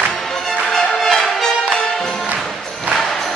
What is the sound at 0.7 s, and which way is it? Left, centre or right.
Music, centre.